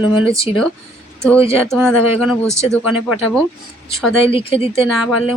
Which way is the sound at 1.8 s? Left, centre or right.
Centre.